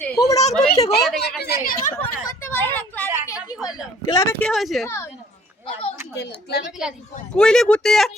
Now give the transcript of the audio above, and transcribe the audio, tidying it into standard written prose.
খুব রাগ হচ্ছে গো। ক্লাবে কি হয়েছে? কুইলি ঘুরতে যাচ্ছে।